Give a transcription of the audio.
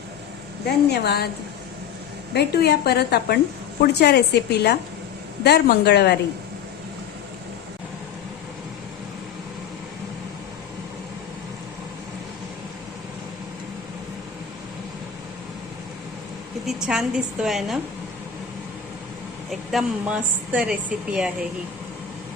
धन्यवाद. भेटूया परत आपण पुढच्या रेसिपीला दर मंगळवारी. किती छान दिसतोय ना, एकदम मस्त रेसिपी आहे ही.